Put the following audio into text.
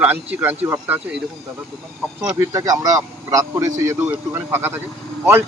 Crunchy crunchy ভাবটা আছে। এইরকম দাদার দোকান সবসময় ভিড় থাকে। আমরা রাত করে এসে যেহেতু একটুখানি ফাঁকা থাকে, অল।